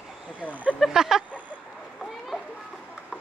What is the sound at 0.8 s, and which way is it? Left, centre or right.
Speech, centre.